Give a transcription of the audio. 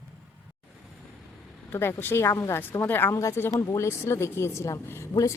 তো দেখো সেই আম গাছ, তোমাদের আম গাছে যখন বোল এসেছিলো দেখিয়েছিলাম, বলেছিলাম।